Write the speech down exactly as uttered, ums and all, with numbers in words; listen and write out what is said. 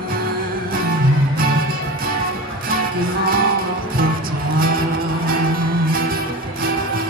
Le vent l'emportera.